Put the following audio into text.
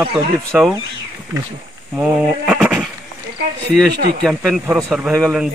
Pradeep Sahu, ମୁଁ CST campaign for survival and.